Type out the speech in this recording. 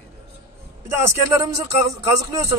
Bir de askerlerimizi kazıklıyorsunuz.